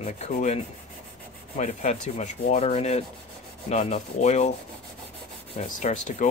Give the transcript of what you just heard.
And the coolant might have had too much water in it, not enough oil, and it starts to go.